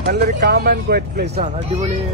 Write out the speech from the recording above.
നല്ലൊരു calm and quiet place ആണ്. അടിപൊളി.